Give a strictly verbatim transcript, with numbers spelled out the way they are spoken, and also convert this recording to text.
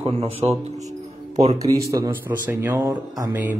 Con nosotros. Por Cristo nuestro Señor. Amén.